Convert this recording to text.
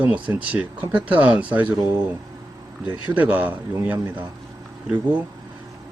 2.5cm 컴팩트한 사이즈로 이제 휴대가 용이합니다. 그리고